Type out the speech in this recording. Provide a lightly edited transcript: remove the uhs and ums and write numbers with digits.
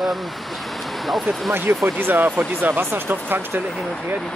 Ich laufe jetzt immer hier vor dieser Wasserstofftankstelle hin und her, die